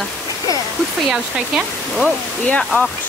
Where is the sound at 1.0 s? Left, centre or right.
Centre.